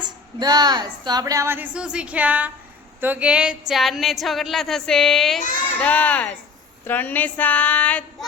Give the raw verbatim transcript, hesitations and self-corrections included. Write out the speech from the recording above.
દસ. તો આપણે આમાંથી શું શીખ્યા? તો કે ચાર ને છ કેટલા થશે? દસ. ત્રણ ને સાત.